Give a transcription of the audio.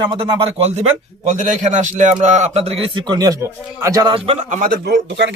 আমাদের নাম্বারে কল দিবেন, কল দিলে এখানে আসলে আমরা আপনাদেরকে রিসিভ করে নিয়ে আসবো। আর যারা আসবেন আমাদের দোকান।